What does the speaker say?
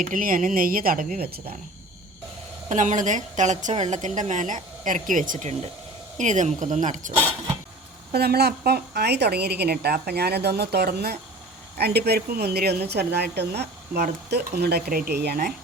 പ്ലേറ്റിൽ ഞാൻ നെയ്യ് തടവി വെച്ചതാണ്. അപ്പോൾ നമ്മളിത് തിളച്ച വെള്ളത്തിന്റെ മേലെ ഇറക്കി വെച്ചിട്ടുണ്ട്. ഇനി ഇത് നമുക്കൊന്നൊന്ന് അടച്ചു കൊടുക്കാം. അപ്പോൾ നമ്മൾ അപ്പം ആയി തുടങ്ങിയിരിക്കുന്നു കേട്ടോ. അപ്പോൾ ഞാനതൊന്ന് തുറന്ന് അണ്ടിപ്പരിപ്പ് മുന്തിരി ഒന്ന് ചെറുതായിട്ടൊന്ന് വറുത്ത് ഒന്ന് ഡെക്കറേറ്റ് ചെയ്യണേ.